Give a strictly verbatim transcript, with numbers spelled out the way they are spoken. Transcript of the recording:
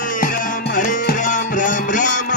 Ram Hare Ram Ram Ram.